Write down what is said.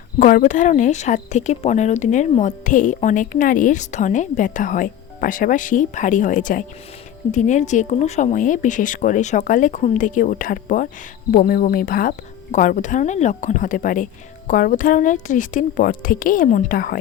গর্ভধারণের 7 থেকে 15 দিনের মধ্যেই অনেক নারীর স্তনে ব্যথা হয়, পাশাপাশি ভারী হয়ে যায়। দিনের যে কোনো সময়ে, বিশেষ করে সকালে ঘুম থেকে ওঠার পর বমি বমি ভাব গর্ভধারণের লক্ষণ হতে পারে। গর্ভধারণের 30 দিন পর থেকে এমনটা হয়।